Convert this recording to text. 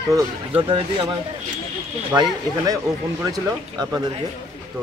তো যথারীতি আমার ভাই এখানে ও ফোন করেছিল আপনাদেরকে। তো।